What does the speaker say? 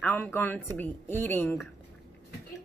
I'm going to be eating.